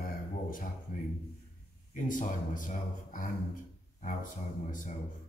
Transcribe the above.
Of what was happening inside myself and outside myself.